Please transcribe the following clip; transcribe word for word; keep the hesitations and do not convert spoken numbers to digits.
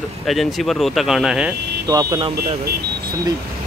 Agency पर रोहतक आना है। तो आपका नाम बताया भाई? संदीप।